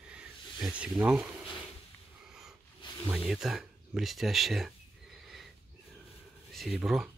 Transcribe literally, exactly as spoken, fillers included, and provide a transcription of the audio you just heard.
Опять сигнал. Монета блестящая. Серебро.